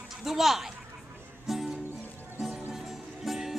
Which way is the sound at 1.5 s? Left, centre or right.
Centre.